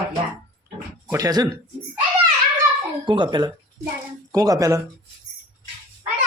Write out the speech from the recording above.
ગોઠિયા છે ને? કોણ કાપેલા? કોણ કાપેલા?